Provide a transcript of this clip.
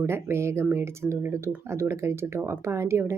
വേഗം മേടിച്ചെടുത്തു, അതുകൂടെ കഴിച്ചിട്ടോ. അപ്പോൾ ആൻറ്റി അവിടെ.